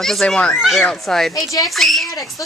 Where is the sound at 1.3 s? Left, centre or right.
Left.